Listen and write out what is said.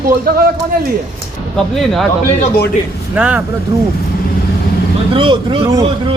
બોલતો ખરો, કોને લીએ? કપલી ને? હા, કપલી તો ગોટી. ના, પેલો ધ્રુવ. ધ્રુવ, ધ્રુવ, ધ્રુવ, ધ્રુવ.